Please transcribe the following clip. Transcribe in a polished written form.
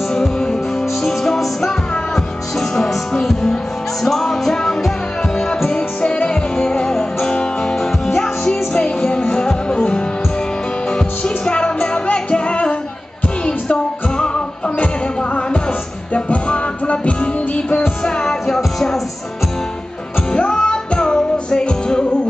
She's gonna smile, she's gonna scream. Small town girl in a big city. Yeah, she's making her move. She's got American dreams don't come from anyone else. They're born from a beating deep inside your chest. Lord knows they do.